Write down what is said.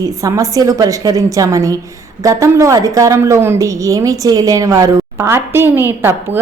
సమస్యలు పరిష్కరించామని, గతంలో అధికారంలో ఉండి ఏమీ చేయలేని వారు పార్టీని తప్పుగా.